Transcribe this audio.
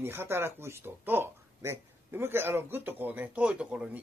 に働く人と、ね、でもう一回、ぐっとこうね、遠いところに。